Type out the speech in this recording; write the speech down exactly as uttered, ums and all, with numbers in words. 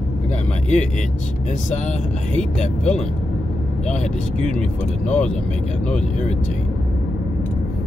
I got my ear itch inside. I hate that feeling. Y'all had to excuse me for the noise I make. I know it's irritating.